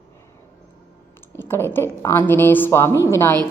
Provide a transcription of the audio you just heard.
ఇక్కడైతే ఆంజనేయ స్వామి, వినాయకుడు.